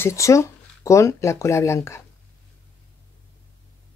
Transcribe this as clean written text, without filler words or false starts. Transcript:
Hecho con la cola blanca.